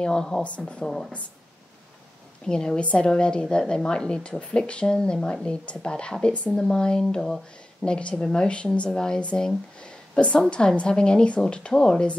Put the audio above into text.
The unwholesome thoughts. You know, we said already that they might lead to affliction, they might lead to bad habits in the mind or negative emotions arising. But sometimes having any thought at all is